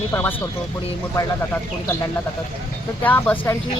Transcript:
प्रवास करतो, कोणी मुरबाडला जातात, कोणी कल्याणला जातात, तर त्या बसस्टँडची.